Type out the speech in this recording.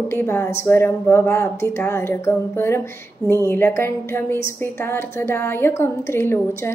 भास्वरं भवाब्धितारकं परं नीलकण्ठमीप्सितार्थदायकं त्रिलोचनं.